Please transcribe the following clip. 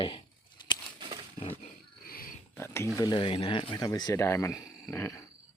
ตัดทิ้งไปเลยนะฮะไม่ต้องไปเสียดายมันนะฮะ